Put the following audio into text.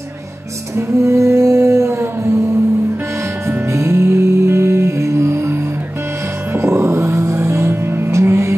Still and me there wondering.